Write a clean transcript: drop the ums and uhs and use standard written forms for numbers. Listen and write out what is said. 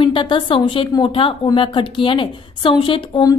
मिनिटातच संशयित मोठ्या ओम्या खटकी याने संशयित ओम.